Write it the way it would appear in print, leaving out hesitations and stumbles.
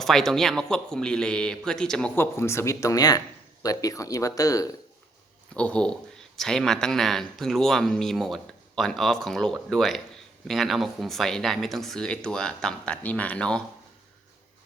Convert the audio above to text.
ไฟตรงเนี้ยมาควบคุมรีเลย์เพื่อที่จะมาควบคุมสวิตช์ตรงเนี้ยเปิดปิดของอินเวอร์เตอร์ โอ้โห ใช้มาตั้งนาน เพิ่งรู้ว่ามันมีโหมด on off ของโหลดด้วย ไม่งั้นเอามาคุมไฟได้ไม่ต้องซื้อไอตัวต่ำตัดนี่มาเนาะ